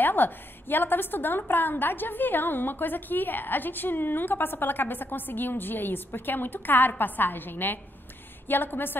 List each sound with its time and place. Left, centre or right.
0.0 s a woman's voice: left